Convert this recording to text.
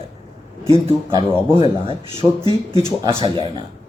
কিন্তু কারোর অবহেলায় সত্যি কিছু আসা যায় না।